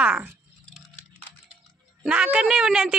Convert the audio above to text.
నాకన్నీ నేను.